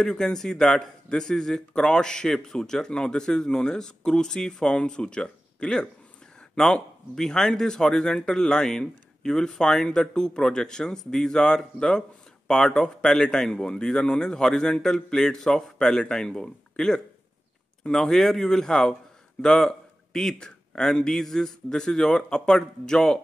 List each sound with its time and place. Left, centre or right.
0.0 s speech: centre
19.7 s a sound: centre
21.1 s speech: centre